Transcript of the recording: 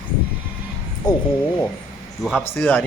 โอ้โห ดูครับเสื้อ